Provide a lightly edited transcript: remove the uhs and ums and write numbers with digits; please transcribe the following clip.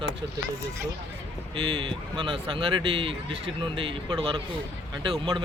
ఆకాంక్షలు తెలియజేస్తూ, ఈ మన సంగారెడ్డి డిస్టిక్ నుండి ఇప్పటి వరకు అంటే ఉమ్మడి.